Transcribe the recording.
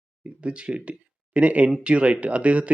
ഇത് കിട്ടി. പിന്നെ NT right, അദ്ദേഹത്തിന്.